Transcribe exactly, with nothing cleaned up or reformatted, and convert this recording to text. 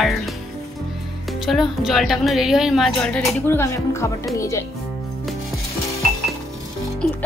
আর চলো, জলটা এখনো রেডি হয়নি, মা জলটা রেডি করুক, আমি এখন খাবারটা নিয়ে যাই।